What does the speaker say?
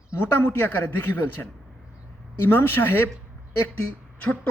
মোটামুটি আকারে দেখে ফেলছেন। ইমাম সাহেব একটি ছোট্ট।